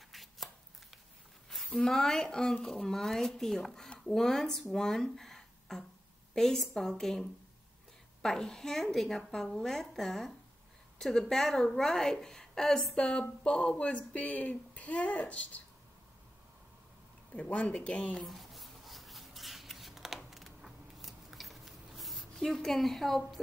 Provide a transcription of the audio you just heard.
My uncle, my tío, once won a baseball game by handing a paleta to the batter right as the ball was being pitched. They won the game. You can help.